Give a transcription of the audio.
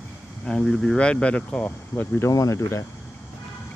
And we'll be right by the car, but we don't want to do that.